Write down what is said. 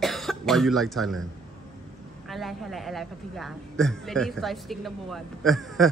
Why you like Thailand? I like Thailand. I like Pattaya. Ladies like stick number one.